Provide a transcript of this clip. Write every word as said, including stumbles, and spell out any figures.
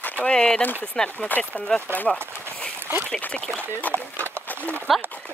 Då är det inte snällt mot hästen att låta den vara oklippt, tycker jag. Va?